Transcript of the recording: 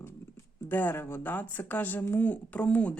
Дерево, да? Це каже про мудрість.